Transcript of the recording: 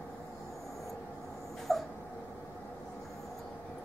(no speech)